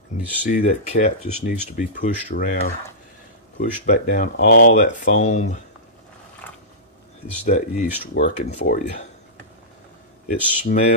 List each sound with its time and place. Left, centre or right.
0.1 s speech: left
6.4 s mechanisms: centre
7.4 s speech: left
10.2 s speech: left